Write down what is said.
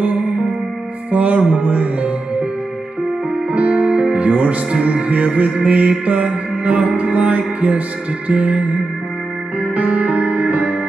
Far away. You're still here with me, but not like yesterday.